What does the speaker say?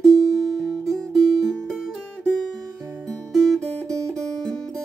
(no speech)